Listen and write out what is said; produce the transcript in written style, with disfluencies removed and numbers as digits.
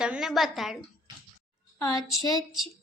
તમને બતાડું. આ છે.